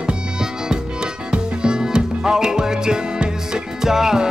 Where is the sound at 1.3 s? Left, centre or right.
Right.